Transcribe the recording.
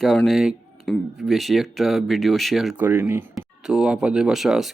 কারণে বেশি একটা ভিডিও শেয়ার করিনি। তো আপাদের বাসা।